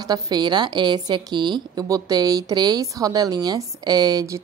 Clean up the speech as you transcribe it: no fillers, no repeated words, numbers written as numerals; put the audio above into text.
Quarta-feira, é esse aqui. Eu botei 3 rodelinhas de